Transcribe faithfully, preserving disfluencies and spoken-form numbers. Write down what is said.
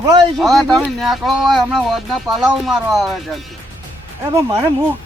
હવે તમે નેકળો હોય, હમણાં હોદના પલાવ મારવા આવે છે. અરે પણ મને હું.